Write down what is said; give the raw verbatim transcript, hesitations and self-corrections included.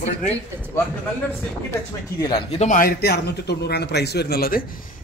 Work നല്ലൊരു silky touch material ആണ്. ഇതും ആയിരത്തി അറുന്നൂറ്റി തൊണ്ണൂറാണ് പ്രൈസ് വരുന്നുള്ളത്.